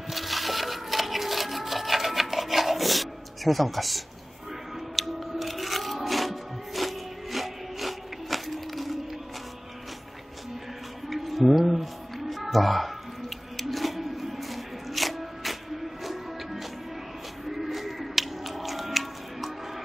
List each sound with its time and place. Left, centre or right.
0.1 s wood: centre
4.9 s music: centre
11.1 s music: centre
13.6 s a sound: centre
16.0 s music: centre